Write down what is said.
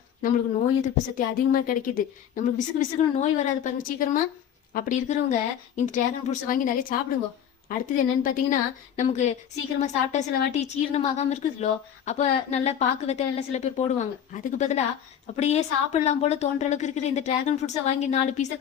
நம்மளுக்கு நோய் எதிர்ப்பு சக்தி அதிகமாக கிடைக்குது. நம்மளுக்கு விசுக்கு விசுக்குன்னு நோய் வராது பாருங்க சீக்கிரமா. அப்படி இருக்கிறவங்க இந்த டிராகன் ஃப்ரூட்ஸை வாங்கி நிறைய சாப்பிடுங்க. அடுத்தது என்னன்னு பார்த்தீங்கன்னா, நமக்கு சீக்கிரமா சாப்பிட்டா சில வாட்டி ஜீரணமாகாம இருக்குதுலோ, அப்போ நல்லா பாக்கு வெத்தலை எல்லாம் சில பேர் போடுவாங்க. அதுக்கு பதிலாக அப்படியே சாப்பிடலாம் போல தோன்ற அளவுக்கு இருக்கிற இந்த டிராகன் ஃப்ரூட்ஸை வாங்கி 4 பீஸை.